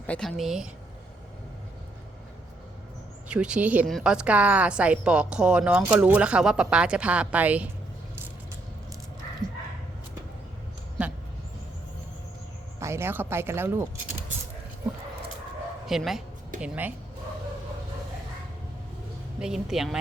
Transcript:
ไปทางนี้ ชูชีเห็นออสการ์ใส่ปลอกคอน้องก็รู้แล้วค่ะว่าป๊าป๊าจะพาไป นั่น ไปแล้วเขาไปกันแล้วลูก เห็นไหม เห็นไหม ได้ยินเสียงไหม